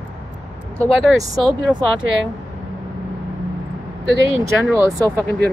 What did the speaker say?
The weather is so beautiful out today. The day in general is so fucking beautiful.